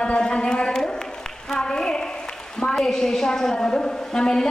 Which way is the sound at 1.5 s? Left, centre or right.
Centre.